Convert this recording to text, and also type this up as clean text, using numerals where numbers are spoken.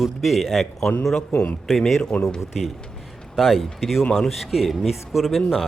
উঠবে এক অন্যরকম প্রেমের অনুভূতি। তাই প্রিয় মানুষকে মিস করবেন না।